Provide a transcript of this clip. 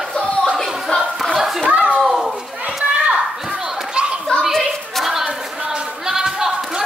그렇지. 오. 왼손 준비. 올라가면서 올라가면서 올라가면서.